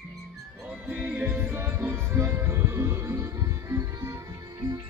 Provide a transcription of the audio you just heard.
To ti je zagorska krv.